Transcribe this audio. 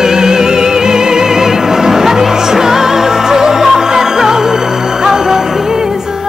But he chose to walk that road out of his